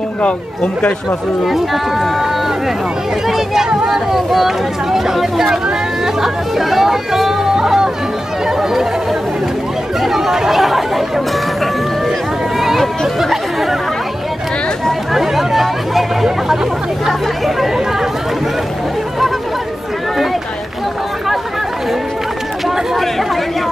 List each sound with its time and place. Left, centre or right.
1.4 s speech: centre
3.3 s speech: centre
7.5 s music: centre
10.0 s speech: centre
12.5 s a sound: centre
13.2 s speech: centre
15.1 s speech: centre